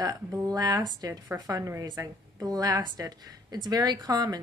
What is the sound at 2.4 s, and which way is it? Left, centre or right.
Speech, right.